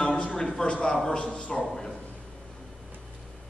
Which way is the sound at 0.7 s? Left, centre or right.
Left.